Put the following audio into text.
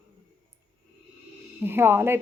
ఈ హాల్.